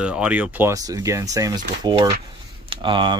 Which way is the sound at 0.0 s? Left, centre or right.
Centre.